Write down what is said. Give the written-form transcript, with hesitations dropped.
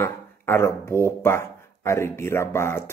A re bopa, a re dira batho.